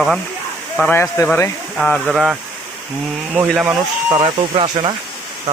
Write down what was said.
তারাই আসতে পারে, আর যারা মহিলা মানুষ তারা তো উপরে আসে না।